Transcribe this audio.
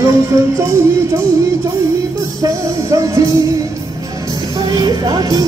路上早已早已早已不想再次。